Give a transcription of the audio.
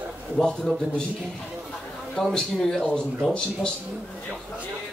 Wachten op de muziek, hè. Kan misschien weer alles een dansje passeren?